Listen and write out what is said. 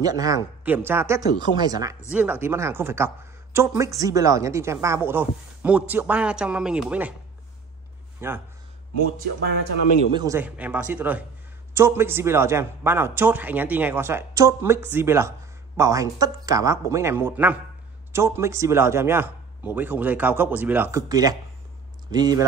Nhận hàng, kiểm tra, test thử, không hay giả lại. Riêng Đặng Tín bán hàng không phải cọc. Chốt mic JBL nhắn tin cho em 3 bộ thôi. 1.350.000 bộ mic này nha. 1.350.000 bộ mic không dây, em bao ship rồi. Chốt mic JBL cho em. Bác nào chốt hãy nhắn tin ngay qua số chốt mic JBL. Bảo hành tất cả bác bộ mic này 1 năm. Chốt mic JBL cho em nhá. Một mic không dây cao cấp của JBL cực kỳ đẹp. JBL.